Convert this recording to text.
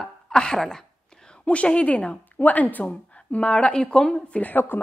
أحرى له. مشاهدينا، وأنتم ما رأيكم في الحكم؟